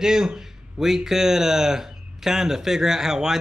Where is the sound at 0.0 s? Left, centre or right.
Centre.